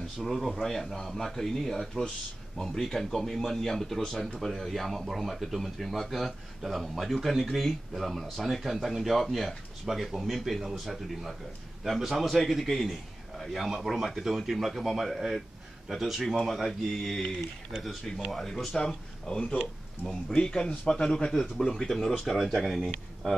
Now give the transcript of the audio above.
Seluruh rakyat Melaka ini terus memberikan komitmen yang berterusan kepada Yang Amat Berhormat Ketua Menteri Melaka dalam memajukan negeri, dalam melaksanakan tanggungjawabnya sebagai pemimpin nombor satu di Melaka. Dan bersama saya ketika ini, Yang Amat Berhormat Ketua Menteri Melaka Datuk Seri Muhammad Haji Datuk Seri Muhammad Ali Rustam untuk memberikan sepatah dua kata sebelum kita meneruskan rancangan ini.